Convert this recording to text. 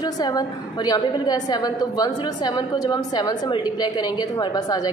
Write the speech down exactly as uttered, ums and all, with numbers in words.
Seven और यहाँ पे भी लगाया सेवन, तो one zero seven को जब हम सेवन से मल्टीप्लाई करेंगे तो हमारे पास आ जाएगा।